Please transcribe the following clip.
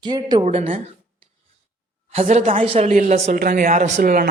கேட்ட உடனே ஹசரத் ஆயிஷா ரலியல்லாஹு சொல்கிறாங்க, யார் ரசூலுல்லாஹ்,